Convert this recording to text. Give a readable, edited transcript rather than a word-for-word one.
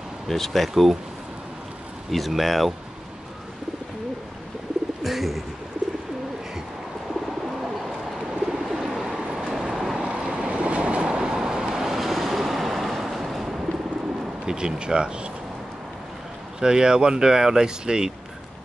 There's Speckle. He's a male. Pigeon Trust. So yeah, I wonder how they sleep.